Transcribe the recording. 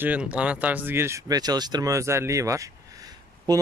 Anahtarsız giriş ve çalıştırma özelliği var. Bunu